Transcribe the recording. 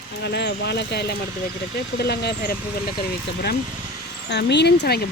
அங்கே வாழைக்காய் எல்லாம் எடுத்து வச்சிருக்கு. புடலங்காய் பருப்பு வெள்ளைக்கறி வைக்க போகிறோம். மீனும் சமைக்க.